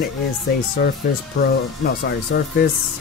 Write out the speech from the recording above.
It's a Surface Pro, no, sorry, Surface.